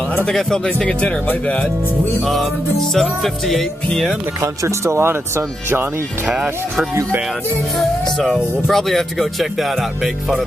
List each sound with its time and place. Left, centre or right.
0.3 s speech: centre
2.9 s speech: centre
4.4 s speech: right
7.8 s speech: centre